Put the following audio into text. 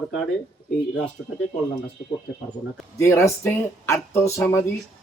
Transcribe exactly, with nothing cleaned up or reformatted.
সরকারে এই রাষ্ট্রটাকে কল্যাণ রাষ্ট্র করতে পারবো না। যে রাষ্ট্রে আর্থসামাজিক।